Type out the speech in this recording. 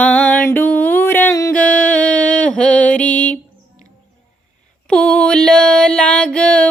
Pandurang Hari. फूल लाग.